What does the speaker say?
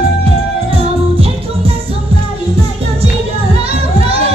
달콤해서 말이 맑아지가.